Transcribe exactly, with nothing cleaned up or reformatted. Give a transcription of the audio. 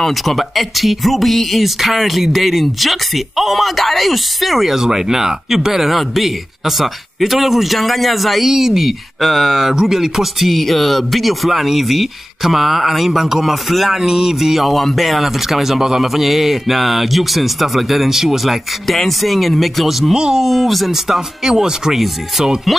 Kwamba eti Ruby is currently dating Jux. Oh my God, are you serious right now? You better not be. Sasa kilichokuja kuchanganya zaidi, uh, Ruby aliposti uh, video fulani hivi kama anaimba ngoma fulani hivi ya Wambela na vitu kama hizo ambazo amefanya yeye na Jux and stuff like that, and she was like dancing and make those moves and stuff. It was crazy. So.